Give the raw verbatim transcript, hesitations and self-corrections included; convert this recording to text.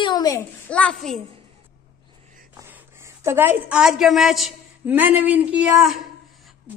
में अल्लाह हाफिज। तो गाइस आज का मैच मैंने विन किया।